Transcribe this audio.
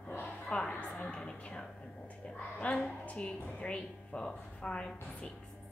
4, 5. So I'm going to count them all together. 1, 2, 3, 4, 5, 6,